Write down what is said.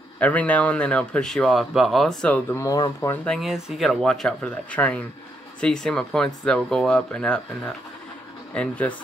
Every now and then it'll push you off, but also the more important thing is you got to watch out for that train. So you see my points that will go up and up and up. And just